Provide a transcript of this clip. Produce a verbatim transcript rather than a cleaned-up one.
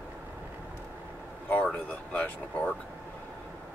Part of the national park.